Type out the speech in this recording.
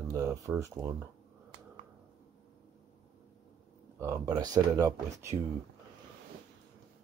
The first one. But I set it up with two.